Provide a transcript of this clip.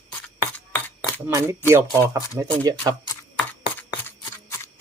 น้ำมันนิดเดียวพอครับ ไม่ต้องเยอะครับ